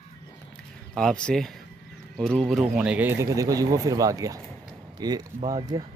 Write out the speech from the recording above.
आपसे रूबरू होने के। ये देखो देखो जी, वो फिर भाग गया, ये भाग गया।